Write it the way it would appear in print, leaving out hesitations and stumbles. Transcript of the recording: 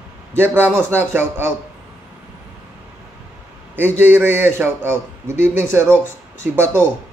Jeff Ramos nak, shout out. AJ Reyes, shout out. Good evening, Sir Rox. Si Bato.